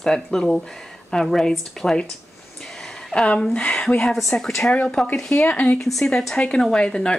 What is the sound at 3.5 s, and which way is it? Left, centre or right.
Speech, left.